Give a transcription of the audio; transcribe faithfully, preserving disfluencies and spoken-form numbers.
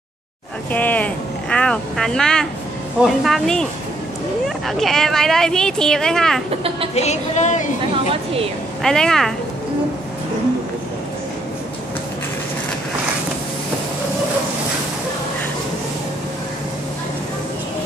โอเค เอาหันมา เป็นภาพนิ่ง โอเค ไปเลยพี่ถีบเลยค่ะ ถีบเลย หมายความว่าถีบ ไปเลยค่ะ